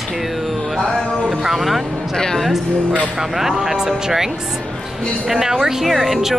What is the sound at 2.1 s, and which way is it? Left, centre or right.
Speech, centre.